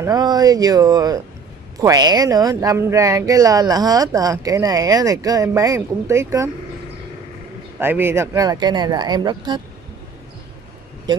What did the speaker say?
Nó vừa khỏe nữa, đâm ra cái lên là hết à. Cây này thì cứ em bán em cũng tiếc lắm, tại vì thật ra là cây này là em rất thích. Những